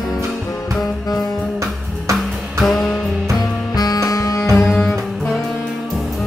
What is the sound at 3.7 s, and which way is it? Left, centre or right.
Music, left.